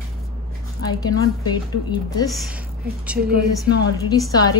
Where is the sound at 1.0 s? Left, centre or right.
Centre.